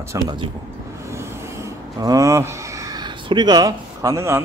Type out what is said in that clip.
마찬가지고. 소리가 가능한.